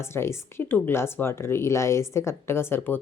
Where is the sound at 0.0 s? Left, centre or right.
Left.